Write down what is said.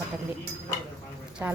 తల్లి. చాలా.